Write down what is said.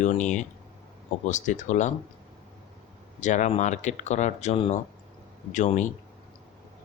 নিয়ে উপস্থিত হলাম। যারা মার্কেট করার জন্য জমি।